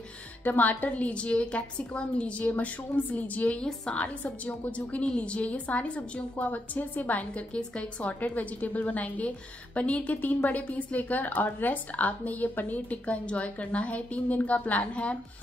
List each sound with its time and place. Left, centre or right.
0.4 s a woman's voice: left
3.6 s a woman's voice: centre
4.0 s a woman's voice: left